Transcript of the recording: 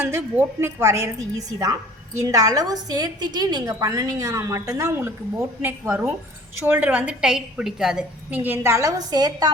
வந்து boat neck வரைகிறது easy தான். இந்த அளவு சேர்த்துட்டு நீங்கள் பண்ணினீங்கன்னா மட்டும்தான் உங்களுக்கு போட் நெக் வரும். ஷோல்டர் வந்து டைட் பிடிக்காது. நீங்கள் இந்த அளவு சேர்த்தா.